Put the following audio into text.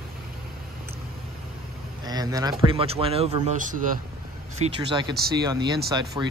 And then I pretty much went over most of the features I could see on the inside for you.